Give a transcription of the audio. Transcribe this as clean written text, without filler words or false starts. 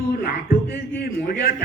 নাটকের যে মজাটা।